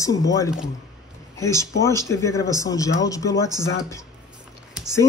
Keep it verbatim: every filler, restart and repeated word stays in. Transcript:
Simbólico. Resposta via gravação de áudio pelo WhatsApp. Sem